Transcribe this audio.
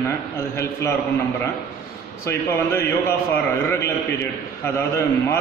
அது ஹெல்ப்ஃபுல்லாக இருக்கும்னு நம்புகிறேன். ஸோ இப்போ வந்து யோகா for irregular period, அதாவது.